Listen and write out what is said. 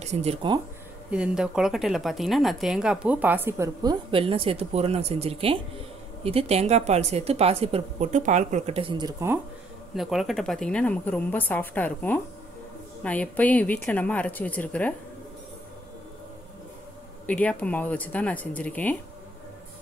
செஞ்சுருக்கோம். இது இந்த கொழுக்கட்டையில் பார்த்தீங்கன்னா நான் தேங்காய் பூ, பாசிப்பருப்பு, வெல்லம் சேர்த்து பூரணம் செஞ்சுருக்கேன். இது தேங்காய் பால் சேர்த்து பாசிப்பருப்பு போட்டு பால் கொழுக்கட்டை செஞ்சுருக்கோம். இந்த கொழுக்கட்டை பார்த்திங்கன்னா நமக்கு ரொம்ப சாஃப்டாக இருக்கும். நான் எப்பயும் வீட்டில் நம்ம அரைச்சி வச்சுருக்கிற இடியாப்ப மாவு வச்சு தான் நான் செஞ்சுருக்கேன்.